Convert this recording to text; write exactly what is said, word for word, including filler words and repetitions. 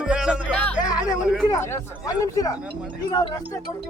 ಏ, ಅದೇ ಒಂದ್ ನಿಮಿಷ, ಒಂದ್ ನಿಮಿಷ. ಈಗ ಅವ್ರು ರಸ್ತೆ ಕೊಡ್ತೀವಿ.